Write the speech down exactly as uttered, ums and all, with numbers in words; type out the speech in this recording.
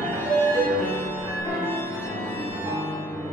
(no speech)